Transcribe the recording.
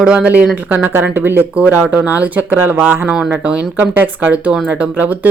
300 యూనిట్ల కన్నా current bill ఎక్కువ రావటం, 4 చక్రాల వాహనం ఉండటం, ఇన్కమ్ ట్యాక్స్ కడుతూ ఉండటం, ప్రభుత్వ